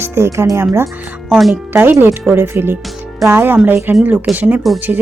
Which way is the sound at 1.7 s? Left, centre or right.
Right.